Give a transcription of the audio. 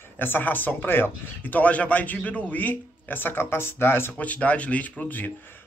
Essa ração para ela. Então ela já vai diminuir essa capacidade, essa quantidade de leite produzido.